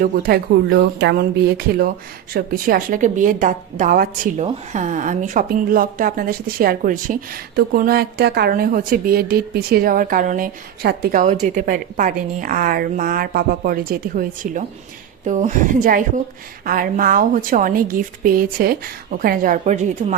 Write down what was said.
কোথায় ঘুরলো, কেমন বিয়ে খেলো, সব কিছু। আসলে একটা বিয়ের দাওয়াত ছিল। হ্যাঁ, আমি শপিং ব্লগটা আপনাদের সাথে শেয়ার করেছি। তো কোনো একটা কারণে হচ্ছে বিয়ের ডেট পিছিয়ে যাওয়ার কারণে সাত্বিকাও যেতে পারেনি, আর মা আর পাপা পরে যেতে হয়েছিল। তো যাই হোক, আর মাও হচ্ছে অনেক গিফট পেয়েছে ওখানে যাওয়ার পর, যেহেতু মা।